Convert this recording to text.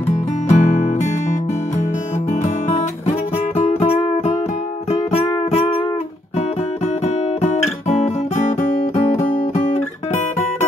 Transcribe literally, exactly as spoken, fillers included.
(no speech)